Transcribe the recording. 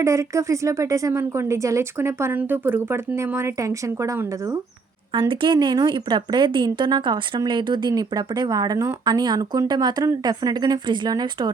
డైరెక్ట్గా ఫ్రిడ్జ్లో పెట్టేసామనుకోండి, జల్లించుకునే పనుండదు, పురుగు పడుతుందేమో అనే టెన్షన్ కూడా ఉండదు. అందుకే నేను ఇప్పుడప్పుడే దీంతో నాకు అవసరం లేదు, దీన్ని ఇప్పుడప్పుడే వాడను అని అనుకుంటే మాత్రం డెఫినెట్గా నేను ఫ్రిడ్జ్లోనే స్టోర్.